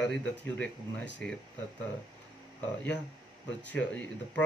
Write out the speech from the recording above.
That you recognize it, that yeah, but the